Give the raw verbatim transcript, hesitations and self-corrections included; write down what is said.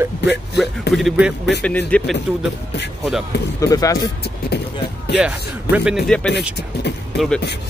Rip, rip, rickety rip, ripping and dipping through the. Hold up, a little bit faster. Okay. Yeah, ripping and dipping and a little bit.